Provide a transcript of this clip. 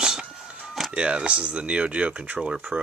Yeah, this is the NeoGeo Controller Pro.